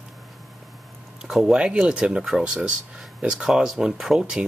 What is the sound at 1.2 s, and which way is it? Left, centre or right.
Speech, centre.